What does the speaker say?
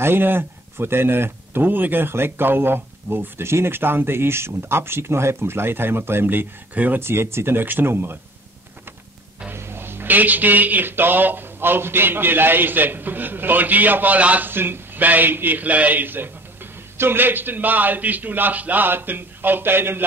Einer von diesen traurigen Klettgauer, der auf der Schiene gestanden ist und Abschied genommen hat vom Schleitheimer Trämli, gehören Sie jetzt in der nächsten Nummer. Jetzt steh ich da auf dem Geleise, von dir verlassen, wein ich leise. Zum letzten Mal bist du nach Schlaten auf deinem